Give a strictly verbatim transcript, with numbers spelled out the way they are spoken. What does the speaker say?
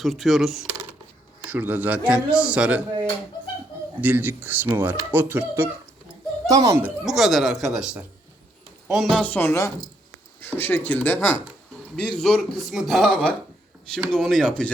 Oturtuyoruz. Şurada zaten sarı dilcik kısmı var. Oturttuk. Tamamdır. Bu kadar arkadaşlar. Ondan sonra şu şekilde, ha, bir zor kısmı daha var. Şimdi onu yapacağım.